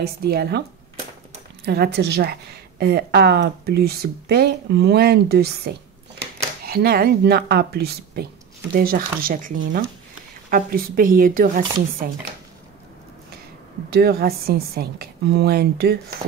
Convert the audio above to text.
ديالها غترجع a plus b moins 2c. حنا عندنا a plus b déjà خرجت لينا، a plus b هي 2 racine 5، 2 racine 5 moins 2.